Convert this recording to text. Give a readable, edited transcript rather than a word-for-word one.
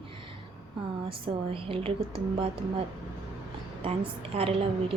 So ಎಲ್ರಿಗೂ ತುಂಬ ತುಂಬ thanks ಯಾರೆಲ್ಲ ವೀಡಿಯೋ.